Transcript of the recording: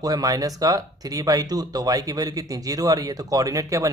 है माइनस का 3/2, तो y की वैल्यू कितनी 0 आ रही है, तो कोऑर्डिनेट क्या बनेगा?